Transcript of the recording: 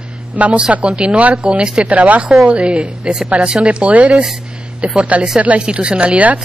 Vamos a continuar con este trabajo de separación de poderes, de fortalecer la institucionalidad.